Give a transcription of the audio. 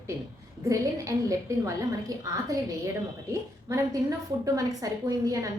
Ghrelin and leptin వల్ల మనకి ఆకలి వేయడం ఒకటి, మనం తిన్న ఫుడ్ మనకి సరిపోయింది అని.